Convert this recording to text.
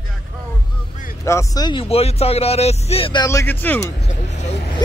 I see you, boy. You talking all that shit. Now look at you.